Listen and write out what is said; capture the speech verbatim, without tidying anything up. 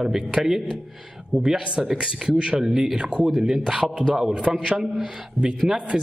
بيت create وبيحصل execution لل code اللي انت حاطه ده أو ال function بيتنفذ.